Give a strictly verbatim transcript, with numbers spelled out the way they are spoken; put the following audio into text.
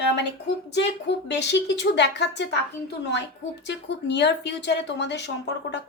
মানে খুব যে খুব বেশি কিছু দেখাচ্ছে তা কিন্তু নয়, খুব যে খুব নিয়ার ফিউচারে তোমাদের সম্পর্কটা।